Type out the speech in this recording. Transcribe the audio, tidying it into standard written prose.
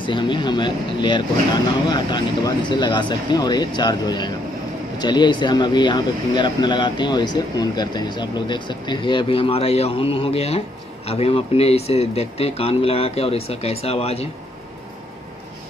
इसे हमें लेयर को हटाना होगा, हटाने के बाद इसे लगा सकते हैं और ये चार्ज हो जाएगा। तो चलिए इसे हम अभी यहाँ पे फिंगर अपना लगाते हैं और इसे ऑन करते हैं। जैसे आप लोग देख सकते हैं ये अभी हमारा ये ऑन हो गया है। अभी हम अपने इसे देखते हैं कान में लगा के और इसका कैसा आवाज़ है।